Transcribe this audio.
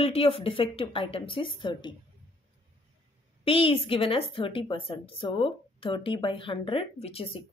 Probability of defective items is 30. P is given as 30%. So 30 by 100, which is equal